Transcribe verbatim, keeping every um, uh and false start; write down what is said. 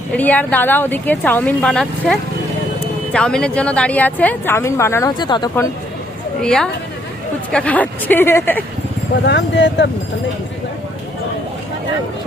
রিয়ার দাদা ওদিকে চাউমিন বানাচ্ছে, চাউমিনের জন্য দাঁড়িয়ে আছে। চাউমিন বানানো হচ্ছে, ততক্ষণ রিয়া ফুচকা খাচ্ছে। बादाम दे तब।